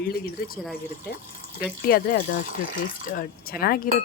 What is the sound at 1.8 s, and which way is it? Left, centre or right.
Speech, left.